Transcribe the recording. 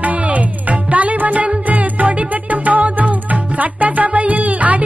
தலைவன் என்று கொடி கட்டும் போதும் சட்டசபையில் அடி.